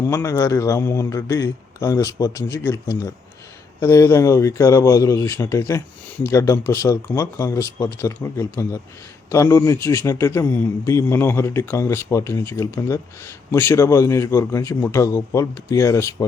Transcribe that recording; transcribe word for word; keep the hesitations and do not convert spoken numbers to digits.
అమ్మన్నగారి Rammohan Reddy Congress party నుంచి గెలుపొందారు. అదేవిధంగా వికారాబాద్లో చూసినట్టయితే గడ్డం ప్రసాద్ కుమార్ కాంగ్రెస్ పార్టీ తరఫున గెలుపొందారు. తాండూరు నుంచి చూసినట్టయితే బి మనోహర్ రెడ్డి కాంగ్రెస్ పార్టీ నుంచి గెలుపొందారు. ముషీరాబాద్ నియోజకవర్గం నుంచి ముఠా గోపాల్ బీఆర్ఎస్ పార్టీ.